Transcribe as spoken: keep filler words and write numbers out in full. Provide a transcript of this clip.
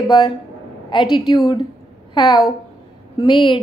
Attitude have made.